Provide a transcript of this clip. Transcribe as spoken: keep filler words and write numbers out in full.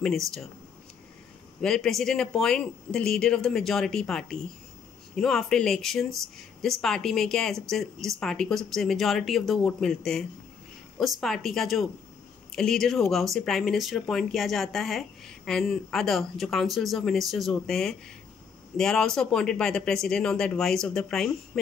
Minister. Well, President appoint the leader of the majority party. You know, after elections, जिस party में क्या है सबसे जिस पार्टी को सबसे majority of the vote मिलते हैं, उस पार्टी का जो लीडर होगा उसे prime minister appoint किया जाता है। एंड अदर जो councils of ministers होते हैं, they are also appointed by the President on the advice of the Prime.